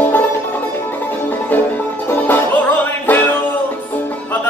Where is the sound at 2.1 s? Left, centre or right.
Left.